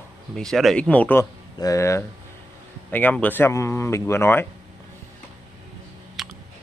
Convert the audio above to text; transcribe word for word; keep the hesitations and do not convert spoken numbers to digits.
Mình sẽ để ích một thôi để anh em vừa xem mình vừa nói.